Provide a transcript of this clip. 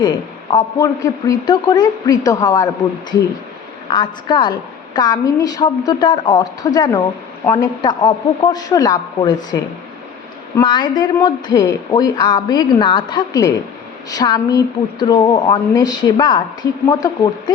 অপরকে প্রীত করে প্রীত হওয়ার বুদ্ধি। আজকাল কামিনী শব্দটার অর্থ যেন অনেকটা অপকর্ষ লাভ করেছে। মায়েদের মধ্যে ওই আবেগ না থাকলে স্বামী, পুত্র ও অন্যের সেবা ঠিকমতো করতে।